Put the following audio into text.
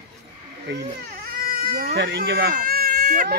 கையில். சரி, இங்கே வா.